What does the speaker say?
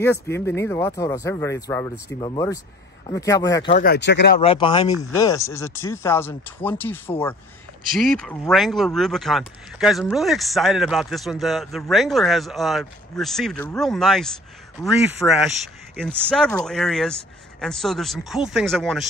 Yes, bienvenido a todos, everybody. It's Robert at Steamboat Motors. I'm the Cowboy Hat Car Guy. Check it out right behind me. This is a 2024 Jeep Wrangler Rubicon. Guys, I'm really excited about this one. The Wrangler has received a real nice refresh in several areas. And so there's some cool things I want to